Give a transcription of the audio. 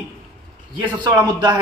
ये सबसे बड़ा मुद्दा है।